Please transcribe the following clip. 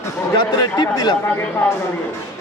যাত্রীর টিপ দিলাম।